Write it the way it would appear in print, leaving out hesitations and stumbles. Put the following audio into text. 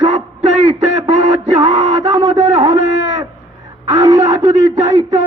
সবচাইতে বড় জিহাদ আমাদের হবে। আমরা যদি যাইতে।